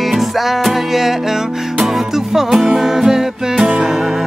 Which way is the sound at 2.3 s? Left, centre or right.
Centre.